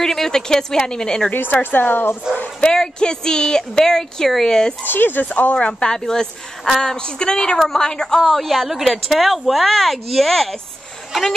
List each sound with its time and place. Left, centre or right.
0.0 s speech: centre
1.3 s a woman's voice: left
2.3 s speech: centre
2.6 s speech: centre
4.8 s speech: left
5.3 s speech: left
5.6 s speech: left
5.9 s speech: centre